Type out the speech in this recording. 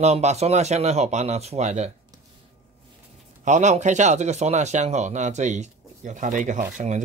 那我们把收纳箱呢，把它拿出来的。好，那我们看一下这个收纳箱那这里有它的一个相关。